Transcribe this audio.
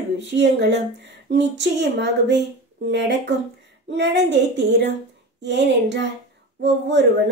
விஷயங்களும் நிச்சயமாகவே நடக்கும், நடந்தே தீரும். ஏனென்றால் ஒவ்வொருவனும்.